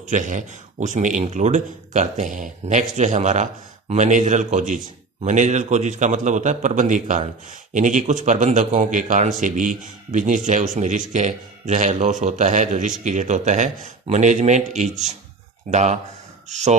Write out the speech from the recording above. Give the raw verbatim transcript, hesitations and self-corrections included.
जो है उसमें इंक्लूड करते हैं। नेक्स्ट जो है हमारा managerial causes. Managerial causes का मतलब होता है प्रबंधकीय कारण, यानी कि कुछ प्रबंधकों के कारण से भी बिजनेस जो है उसमें रिस्क है जो है लॉस होता है, जो रिस्क क्रिएट होता है। Management is the.